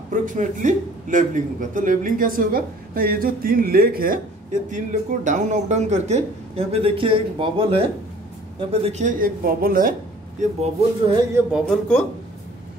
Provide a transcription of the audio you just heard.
Approximately levelling होगा। तो levelling कैसे होगा ना, ये जो तीन लेग है, ये तीन लेग को down up down करके, यहाँ पे देखिए एक बबल है, यहाँ पे देखिए एक बबल है, ये बबल जो है, ये बबल को